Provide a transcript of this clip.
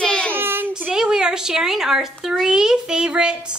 Today we are sharing our three favorite